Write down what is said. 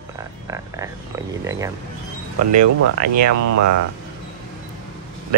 Đấy, mình nhìn anh em. Còn nếu mà anh em mà